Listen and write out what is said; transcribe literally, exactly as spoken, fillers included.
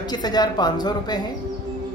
पच्चीस हज़ार पाँच सौ रुपये हैं।